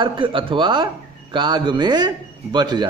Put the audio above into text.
अथवा काग में बट जाता।